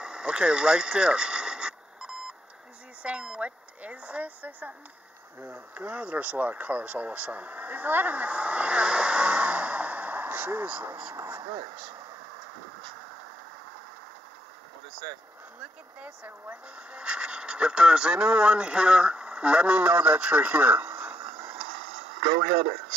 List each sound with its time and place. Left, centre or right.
0.0 s a sound: centre
3.0 s speech: centre
16.4 s speech: centre